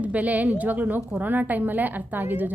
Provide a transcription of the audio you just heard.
ಬೆಲೆ ನಿಜವಾಗ್ಲೂ ಕೊರೋನಾ ಟೈಮಲ್ಲೇ ಅರ್ಥ ಆಗಿದ್ದು.